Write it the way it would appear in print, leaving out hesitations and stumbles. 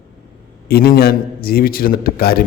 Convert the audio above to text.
ഇനി ഞാൻ ജീവിച്ചിരുന്നിട്ട് കാര്യം.